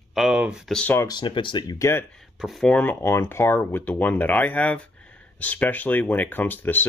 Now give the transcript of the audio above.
of the SOG Snippets that you get perform on par with the one that I have, especially when it comes to the